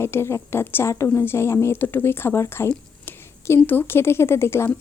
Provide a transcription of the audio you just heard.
ডায়েটের একটা চার্ট অনুযায়ী আমি এতটুকুই খাবার খাই, কিন্তু খেতে খেতে দেখলাম।